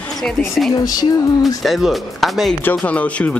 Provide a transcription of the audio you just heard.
You see your shoes. Hey, look, I made jokes on those shoes, but